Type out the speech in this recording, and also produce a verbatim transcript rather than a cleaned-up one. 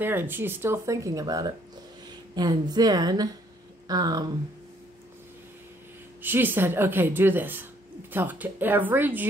There, and she's still thinking about it. And then um, she said, okay, do this. Talk to every Jew.